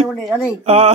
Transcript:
Ano eh.